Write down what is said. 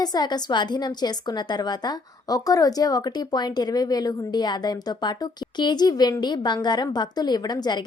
శాఖ స్వాధీనం చేసుకున్న తర్వాత ఒక్కరోజే 1.20 వేలు హుండీ ఆదాయంతో పాటు కేజీ వెండి, బంగారం భక్తులు ఇవ్వడం జరిగింది.